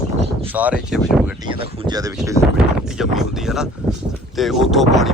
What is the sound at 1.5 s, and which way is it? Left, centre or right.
Speech, centre.